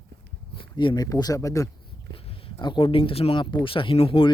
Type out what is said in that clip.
Yun, may pusa pa dun. According to sa mga pusa, hinuhuli.